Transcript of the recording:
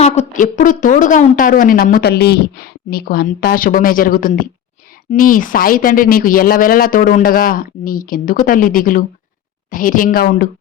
నాకు ఎప్పుడూ తోడుగా ఉంటారు అని నమ్ము తల్లి. నీకు అంతా శుభమే జరుగుతుంది. నీ సాయి తండ్రి నీకు ఎల్లవెల్లలా తోడు ఉండగా నీకెందుకు తల్లి దిగులు? ధైర్యంగా ఉండు.